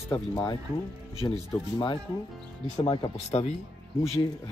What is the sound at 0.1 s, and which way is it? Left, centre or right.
Speech, centre.